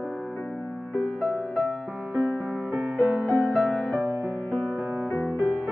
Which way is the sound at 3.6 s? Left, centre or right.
Left.